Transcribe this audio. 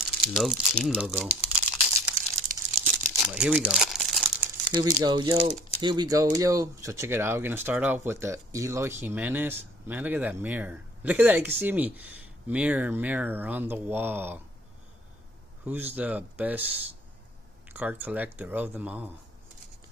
Team logo. But here we go. Here we go, yo. Here we go, yo. So check it out. We're going to start off with the Eloy Jimenez. Man, look at that mirror. Look at that. You can see me. Mirror, mirror on the wall. Who's the best card collector of them all?